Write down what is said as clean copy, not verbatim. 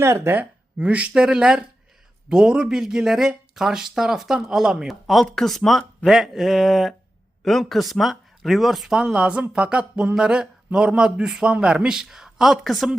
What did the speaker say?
Nerede müşteriler doğru bilgileri karşı taraftan alamıyor. Alt kısma ve ön kısma reverse fan lazım fakat bunları normal düz fan vermiş. Alt kısımda.